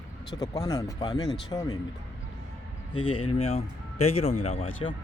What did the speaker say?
저도 과명은 처음입니다. 이게 일명 백일홍이라고 하죠.